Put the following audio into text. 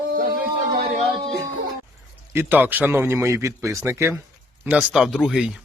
Шашличок гарячий. І так, шановні мої підписники, настав другий.